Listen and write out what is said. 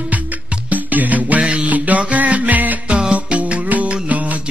Yɛ wɛ nyi ɖɔhɛmɛtɔ Oklunɔ.